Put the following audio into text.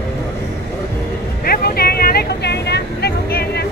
Lấy khẩu trang ra, lấy khẩu trang ra, lấy khẩu trang ra.